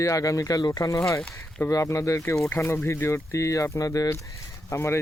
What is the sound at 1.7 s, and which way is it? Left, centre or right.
Speech, left.